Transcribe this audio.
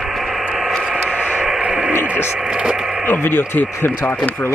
Let me just, I'll videotape him talking for a